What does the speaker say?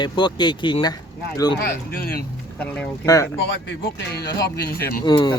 พวกเกคิงนะ ง่าย ลุง ใช่จริง กันเร็ว ฮะ ๆปกติพวกเกย์จะชอบกินเค็ม อืม